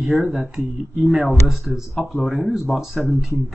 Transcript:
Here that the email list is uploading. There's about 17,000.